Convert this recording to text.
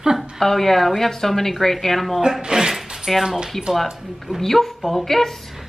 Oh yeah, we have so many great animal people out. You focus?